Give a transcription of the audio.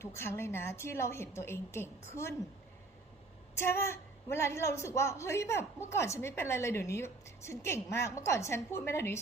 ทุกครั้งเลยนะ ที่เราเห็นตัวเองเก่งขึ้น ใช่ปะเวลาที่เรารู้สึกว่าเฮ้ยแบบเมื่อก่อนฉันไม่เป็นอะไรเลยเดี๋ยวนี้ ฉันเก่งมากเมื่อก่อนฉันพูดไม่ได้เดี๋ยวนี้